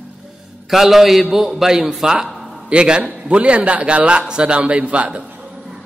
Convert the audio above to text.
Kalau ibu bainfak, ya kan? Buliah ndak galak sadang bainfak tu?